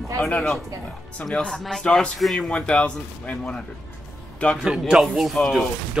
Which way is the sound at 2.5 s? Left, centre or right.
Centre.